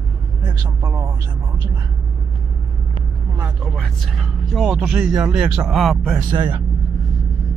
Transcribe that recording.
Lieksan paloasema on siellä monet ovet siellä. Joo, tosiaan Lieksan ABC ja.